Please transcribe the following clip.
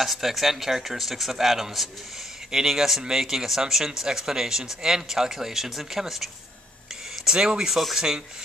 Aspects and characteristics of atoms, aiding us in making assumptions, explanations, and calculations in chemistry. Today we'll be focusing